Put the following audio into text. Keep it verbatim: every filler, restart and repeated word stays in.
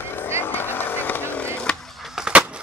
It says it. I'm not.